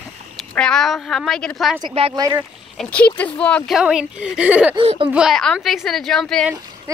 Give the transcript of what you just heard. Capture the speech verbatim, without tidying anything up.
I, I might get a plastic bag later and keep this vlog going. But I'm fixing to jump in.